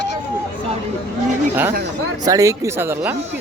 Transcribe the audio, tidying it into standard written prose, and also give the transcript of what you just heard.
हा, 21,500ला.